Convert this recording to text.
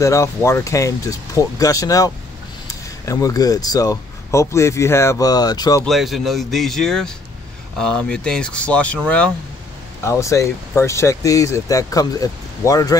That off, water came just gushing out, and we're good. So hopefully if you have a Trailblazer in these years, your things sloshing around, I would say first check these. If that comes, if water drain.